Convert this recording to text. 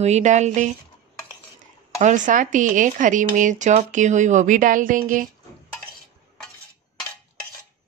हुई डाल दें और साथ ही एक हरी मिर्च चॉप की हुई वो भी डाल देंगे।